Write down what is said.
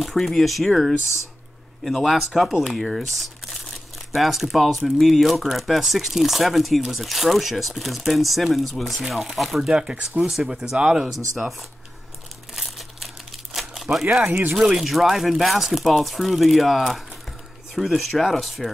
Previous years, in the last couple of years, basketball's been mediocre at best. 16-17 was atrocious because Ben Simmons was, you know, Upper Deck exclusive with his autos and stuff. But yeah, he's really driving basketball through the stratosphere.